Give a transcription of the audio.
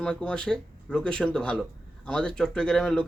কম আসে, লোকেশন তো ভালো। আমাদের চট্টগ্রামের।